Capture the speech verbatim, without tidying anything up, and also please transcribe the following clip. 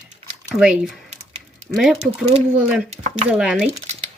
видів. Ми попробували зелений.